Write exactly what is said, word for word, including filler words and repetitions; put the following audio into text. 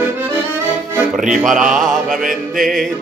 Preparava vendetta.